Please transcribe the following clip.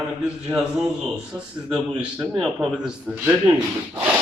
Yani bir cihazınız olsa siz de bu işlemi yapabilirsiniz. Dediğim gibi.